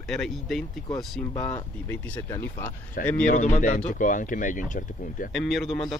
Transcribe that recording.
Era identico al Simba di 27 anni fa. e mi ero Cioè, non domandato identico, anche meglio in certi punti. E mi ero domandato.